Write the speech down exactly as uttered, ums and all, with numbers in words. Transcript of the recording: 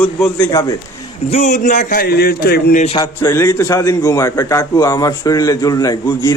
দুধ বলতেই খাবে, দুধ না খাইলে তেমনি সাতশো লেগে তো সারাদিন ঘুমায়। কয়, কাকু আমার শরীরে জোর নাই, গু।